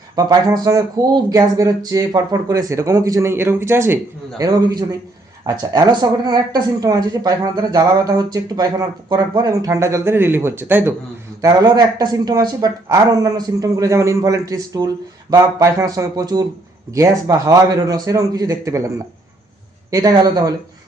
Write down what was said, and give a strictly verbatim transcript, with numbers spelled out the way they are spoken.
বা পায়খানার সঙ্গে খুব গ্যাস বেরোচ্ছে ফটফট করে, সেরকমও কিছু নেই। এরকম কিছু আছে? না। এরকমই কিছু নেই। আচ্ছা, অ্যালোস সকাটার একটা সিমটম আছে যে পায়খানার দ্বারা জ্বালা ব্যথা হচ্ছে একটু পায়খানা করার পর এবং ঠান্ডা জল দিয়ে রিলিফ হচ্ছে, তাই তো? হুম, হুম। তাহলে ওর একটা সিমটম আছে, বাট আর অন্যান্য সিমটমগুলো যেমন ইনভলেন্টারি স্টুল বা পায়খানার সঙ্গে প্রচুর গ্যাস বা হাওয়া বেরোনো, সেরকম কিছু দেখতে পেলাম না। এটা গেল তাহলে।